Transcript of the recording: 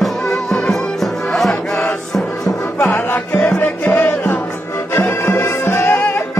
¿Acaso para que me queda?